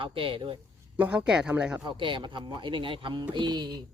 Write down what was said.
ร้าวแก่ด้วย มะพร้าวแก่ทำอะไรครับ มะพร้าวแก่มาทำไอ้นี่ไงทำไอ้